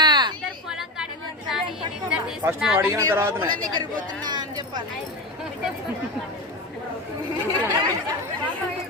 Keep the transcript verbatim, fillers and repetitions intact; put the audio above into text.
ఇద్దరు పొలం కాడికి పోతున్నారు, ఇద్దరు. ఫస్ట్ నువ్వు అడిగిన తర్వాతనే. దగ్గర పోతున్నా అని చెప్పాలి.